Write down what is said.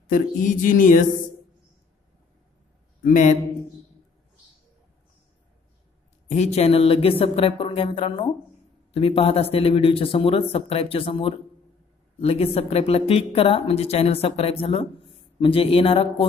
तर ई-जीनियस मॅथ हे चॅनल लगेच सबस्क्राईब करून घ्या मित्रांनो. तुम्ही पाहत असलेल्या व्हिडिओच्या समोरच सबस्क्राईबच्या समोर लगेच सबस्क्राईबला क्लिक करा, म्हणजे चॅनल सबस्क्राईब झालं म्हणजे येणारा.